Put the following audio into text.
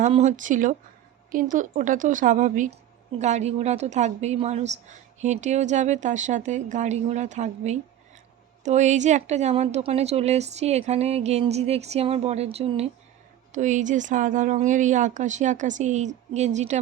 হচ্ছিল, কিন্তু ওটা তো স্বাভাবিক, গাড়ি ঘোড়া তো থাকবেই, মানুষ হেঁটেও যাবে, তার সাথে গাড়ি ঘোড়া থাকবেই। তো এই যে একটা জামার দোকানে চলে এসেছি, এখানে গেঞ্জি দেখছি আমার বরের জন্যে। তো এই যে সাদা রঙের এই আকাশি আকাশি এই গেঞ্জিটা।